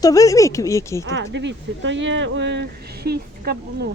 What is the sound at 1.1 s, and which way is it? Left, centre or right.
Speech, right.